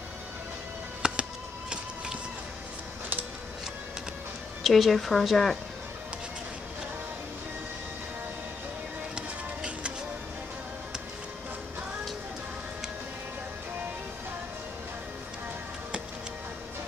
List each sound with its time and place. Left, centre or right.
1.0 s music: centre
4.6 s speech: centre
9.1 s music: centre